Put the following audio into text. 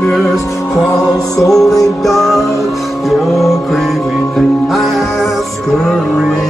Crawl, so they dug your grave in the masquerade.